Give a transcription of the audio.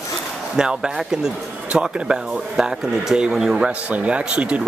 Now, talking about back in the day when you were wrestling, you actually did